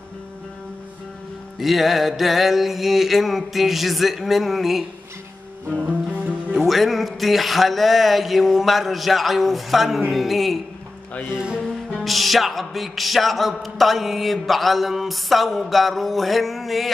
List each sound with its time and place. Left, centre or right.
1.6 s music: centre
5.9 s music: right
6.5 s music: centre
12.0 s music: centre